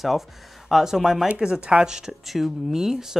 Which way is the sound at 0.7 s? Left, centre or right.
Centre.